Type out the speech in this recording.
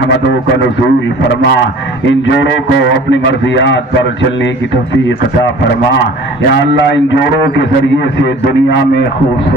रहमतों का नुज़ूल फरमा। इन जोड़ों को अपनी मर्जियात पर चलने की तौफीक अता फरमा। या अल्लाह, इन जोड़ों के ज़रिए से दुनिया में खूबसूरत।